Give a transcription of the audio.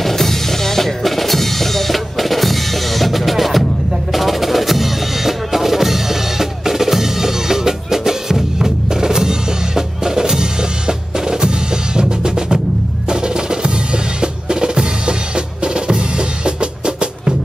Commander, Cadet First Lieutenant Trask, Executive Officer, First Lieutenant Rodolfo.